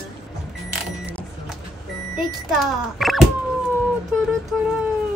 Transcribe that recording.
できた。トロトロ。